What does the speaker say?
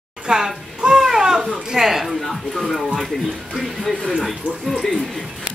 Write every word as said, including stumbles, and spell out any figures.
かコロッケ。岡村を相手にひっくり返されないコツを伝授。